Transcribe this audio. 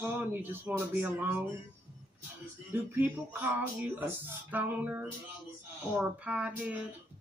And you just want to be alone? Do people call you a stoner or a pothead?